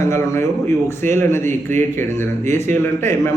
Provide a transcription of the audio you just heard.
సంఘాలు ఉన్నాయో ఈ ఒక సేల్ అనేది క్రియేట్ చేయడం జరిగింది. ఏ సేల్ అంటే